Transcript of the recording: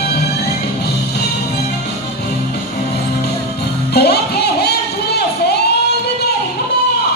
Clap your hands with us, everybody, come on!